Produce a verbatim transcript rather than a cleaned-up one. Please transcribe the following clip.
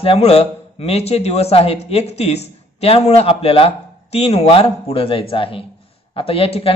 असल्यामुळं मेचे दिवस आहेत एकतीस, त्यामुळं आपल्याला तीन वार पुढे जायचं आहे. आता या ठिकाणी.